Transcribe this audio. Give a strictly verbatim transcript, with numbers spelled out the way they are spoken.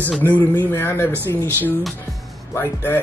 This is new to me, man. I never seen these shoes like that.